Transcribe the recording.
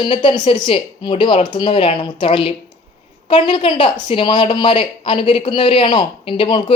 സുന്നത്തനുസരിച്ച് മുടി വളർത്തുന്നവരാണ് മുത്തഅല്ലിം. കണ്ണിൽ കണ്ട സിനിമാ നടന്മാരെ അനുകരിക്കുന്നവരെയാണോ എന്റെ മോൾക്ക്?